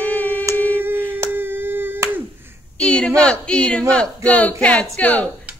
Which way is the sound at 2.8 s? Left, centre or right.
Centre.